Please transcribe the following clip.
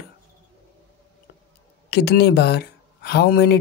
कितनी बार? How many.